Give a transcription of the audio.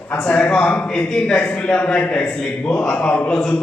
আচ্ছা, এখন এই তিনটা x মিলে আমরা একটা x লিখবো আর পাওয়ারগুলো যোগ।